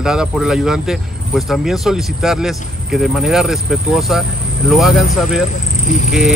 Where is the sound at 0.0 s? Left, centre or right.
Centre.